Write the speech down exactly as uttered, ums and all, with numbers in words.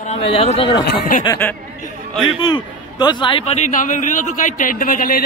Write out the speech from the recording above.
आराम है जाएगा। दीपू तो शाही पनीर ना मिल रही तो तू कहीं टेंट में चले जा।